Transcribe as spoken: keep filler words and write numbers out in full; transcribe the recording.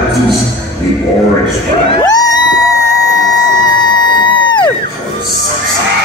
The orange.